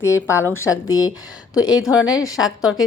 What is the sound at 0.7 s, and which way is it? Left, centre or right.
A woman's voice, left.